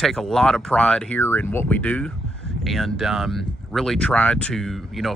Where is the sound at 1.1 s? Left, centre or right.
Left.